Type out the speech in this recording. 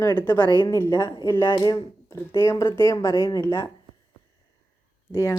എടുത്ത് പറയുന്നില്ല, എല്ലാവരെയും പ്രത്യേകം പ്രത്യേകം പറയുന്നില്ല. ഇത്.